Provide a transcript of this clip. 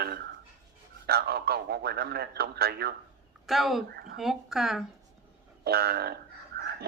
เอา 96 ไว้นำแน่ สงสัยอยู่ 96 ค่ะ เออ